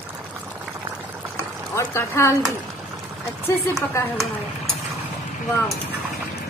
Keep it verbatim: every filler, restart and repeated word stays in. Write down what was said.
और कटहल भी अच्छे से पका हुआ है। वाह।